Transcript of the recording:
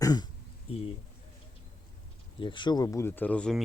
І якщо ви будете розуміти,